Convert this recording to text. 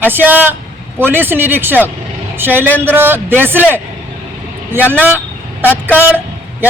अशा पोलीस निरीक्षक शैलेंद्र देसले यांना तात्काळ.